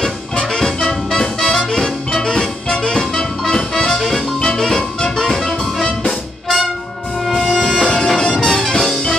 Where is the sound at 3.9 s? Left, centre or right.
Centre.